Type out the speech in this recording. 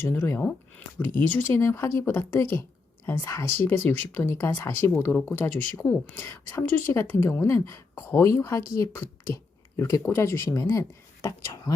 기준으로요. 우리 2주지는 화기보다 뜨게 한 40에서 60도니까 한 45도로 꽂아주시고 3주지 같은 경우는 거의 화기에 붙게 이렇게 꽂아주시면은 딱 정확.